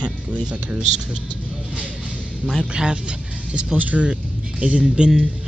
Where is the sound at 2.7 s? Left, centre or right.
Right.